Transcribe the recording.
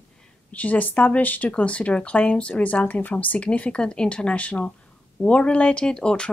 which is established to consider claims resulting from significant international war-related or